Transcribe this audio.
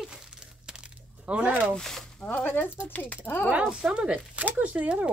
Oh, no. Oh, it is batik. Oh. Well, some of it. That goes to the other